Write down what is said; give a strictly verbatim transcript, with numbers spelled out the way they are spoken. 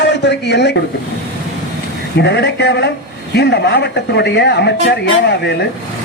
காவல்துறைக்கு என்ன கொடுக்கு? இதை விட கேவலம், இந்த மாவட்டத்தினுடைய அமைச்சர் ஏவாவேலு.